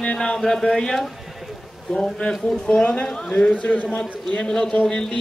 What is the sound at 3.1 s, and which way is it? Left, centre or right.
A man's voice, left.